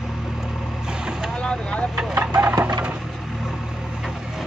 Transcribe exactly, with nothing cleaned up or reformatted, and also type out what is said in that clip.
लाओ दिखा दे पूरा।